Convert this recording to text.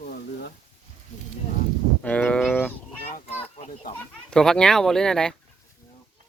เหลือ เออ ก็พอได้ต่ำ ถั่วผักยาวบ่หรือแนวใด